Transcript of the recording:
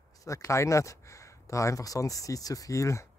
Zerkleinert, da einfach sonst sieht zu viel.